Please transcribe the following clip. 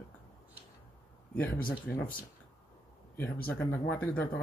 يحبسك في نفسك، يحبسك أنك ما تقدر.